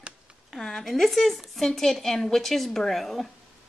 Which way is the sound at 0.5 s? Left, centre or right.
Centre.